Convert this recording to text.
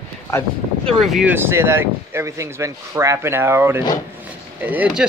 The reviews say that everything's been crapping out, and it just